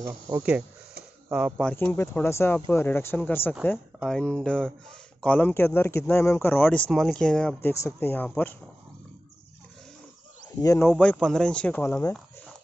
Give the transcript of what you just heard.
Okay, parking पे थोड़ा सा आप रिडक्शन कर सकते हैं। एंड कॉलम के अंदर कितना mm का रॉड इस्तेमाल किया गया आप देख सकते हैं यहाँ पर। ये 9 बाई 15 इंच के कॉलम है।